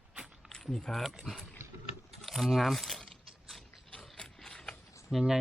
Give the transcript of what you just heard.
นี่ครับ งามๆ ใหญ่ๆ